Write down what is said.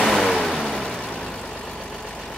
(no speech)